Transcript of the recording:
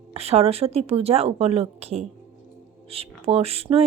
সরস্বতী পূজা উপলক্ষে। প্রশ্ন।